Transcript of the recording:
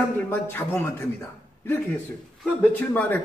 사람들만 잡으면 됩니다. 이렇게 했어요. 그 며칠 만에.